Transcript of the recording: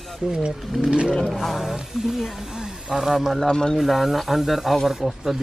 DENR. Para malaman nila na under our custody.